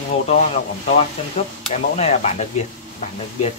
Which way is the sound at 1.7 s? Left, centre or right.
Left.